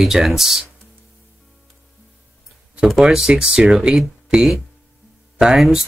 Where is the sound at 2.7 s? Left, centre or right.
Centre.